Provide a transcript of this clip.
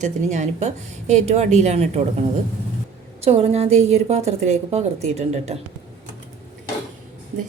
ഇഷ്ടത്തിന് ഞാനിപ്പോൾ ഏറ്റവും അടിയിലാണ് ഇട്ട് കൊടുക്കുന്നത്. ചോറ് ഞാൻ ഈ ഒരു പാത്രത്തിലേക്ക് പകർത്തിയിട്ടുണ്ട് കേട്ടോ. ഇത്.